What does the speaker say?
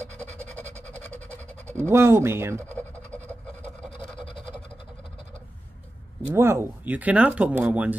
Whoa, man. Whoa, you cannot put more ones